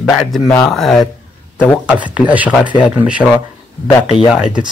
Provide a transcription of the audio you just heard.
بعد ما توقفت الأشغال في هذا المشروع باقية عدة.